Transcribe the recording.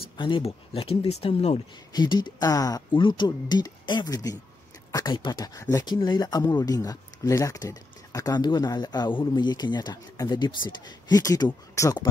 Unable, lakini this time round he did, Ruto did everything akaipata, lakini Raila Amolo Odinga relucted, akaambiwa na Uhuru Muigai Kenyatta and the deep state, hii kitu tutakupa.